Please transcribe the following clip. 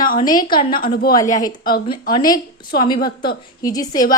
अनेकांना अनुभव आले आहेत. अनेक स्वामी भक्त ही जी सेवा.